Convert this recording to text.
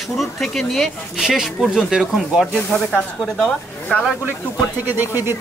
শুরুর থেকে নিয়ে শেষ পর্যন্ত এরকম গর্জিয়াস ভাবে কাজ করে দেওয়া। কালারগুলো একটু উপর থেকে দেখিয়ে দিচ্ছি।